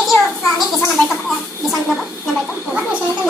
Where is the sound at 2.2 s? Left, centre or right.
Centre.